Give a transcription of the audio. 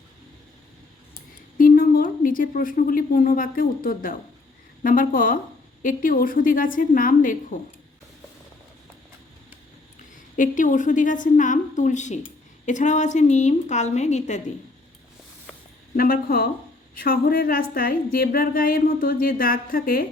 3 নম্বর, নিচের প্রশ্নগুলি পূর্ণবাক্যে উত্তর দাও। নাম্বার ক, একটি ঔষধি গাছের নাম লেখো। একটি ঔষধি গাছের নাম তুলসী। এছাড়াও আছে নিম, কালমেঘ ইত্যাদি। নাম্বার খ, শহরের রাস্তায় জেব্রার গায়ের মতো যে দাগ থাকে।